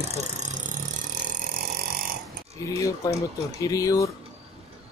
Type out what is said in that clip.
Hiriyur Coimbatore, Hiriyur.